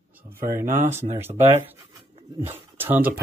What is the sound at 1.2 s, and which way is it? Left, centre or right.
Speech, centre.